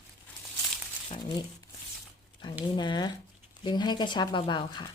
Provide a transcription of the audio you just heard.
ฝั่งนี้ ฝั่งนี้นะ ดึงให้กระชับเบาๆค่ะ